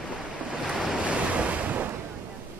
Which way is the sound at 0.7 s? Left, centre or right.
Centre.